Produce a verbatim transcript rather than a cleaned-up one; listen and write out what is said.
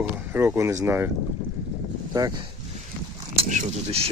Року, не знаю. Так. Що тут ще?